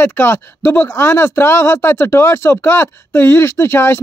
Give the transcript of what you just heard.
کَتھ۔ دوٚپُکھ، اہن حظ، ترٛاو حظ تَتہِ ژٕ ٹٲٹھۍ صٲب کَتھ، تہٕ یہِ رِشتہٕ چھِ اَسہِ۔